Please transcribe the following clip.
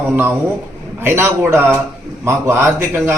ఉన్నాము. అయినా కూడా మాకు ఆర్థికంగా.